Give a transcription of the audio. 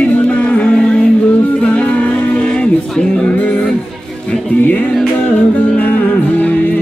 Mind will find it's better at the end of the line.